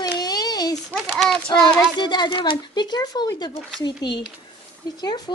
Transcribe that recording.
Is. With a Oh, let's do the other one. Be careful with the book, sweetie. Be careful.